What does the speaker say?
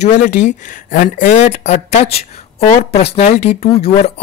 Individuality and add a touch or personality to your